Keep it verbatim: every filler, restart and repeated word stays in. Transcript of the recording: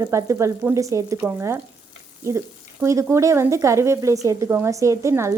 பத்து பல் பூண்டு சேர்த்துக்கோங்க. இது இது கூட வந்து கருவேப்பிலை சேர்த்துக்கோங்க. சேர்த்து நல்லா.